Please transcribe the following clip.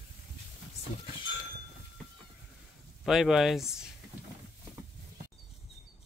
Super. Bye bye.